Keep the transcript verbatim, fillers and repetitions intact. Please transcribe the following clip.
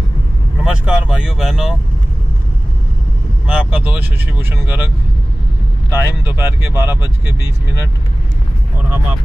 नमस्कार भाइयों बहनों, मैं आपका दोस्त शशि भूषण गर्ग। टाइम दोपहर के बारह बज के बीस मिनट और हम आप।